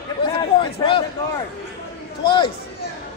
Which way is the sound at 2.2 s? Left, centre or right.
Centre.